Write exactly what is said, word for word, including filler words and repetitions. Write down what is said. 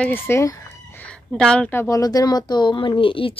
গেছে ডালটা বলদের মতো, মানে ই।